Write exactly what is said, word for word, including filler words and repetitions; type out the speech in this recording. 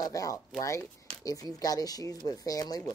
out, right? If you've got issues with family, with